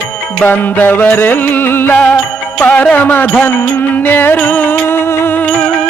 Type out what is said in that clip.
ಬಂದವರೆಲ್ಲ ಪರಮಧನ್ಯರು.